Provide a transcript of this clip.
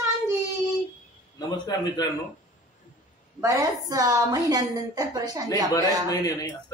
प्रशांतजी. नमस्कार मित्रांनो. बऱ्याच महिन्यांनंतर प्रशांतजी नाही, बऱ्याच महिने नाही.